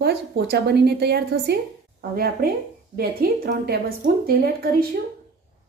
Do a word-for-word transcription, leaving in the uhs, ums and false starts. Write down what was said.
જ પોચા બનીને તૈયાર થશે. હવે આપણે બેથી ત્રણ ટેબલ સ્પૂન તેલ એડ કરીશું.